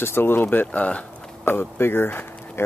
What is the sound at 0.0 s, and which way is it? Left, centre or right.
Speech, left.